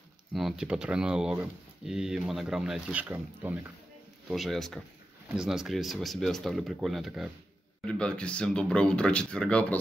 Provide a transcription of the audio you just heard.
Ну, вот, типа тройное лого. И монограммная тишка Томик. Тоже эска. Не знаю, скорее всего, себе оставлю, прикольная такая. Ребятки, всем доброе утро четверга.